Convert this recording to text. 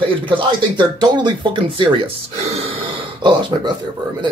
Page because I think they're totally fucking serious. I lost my breath there for a minute.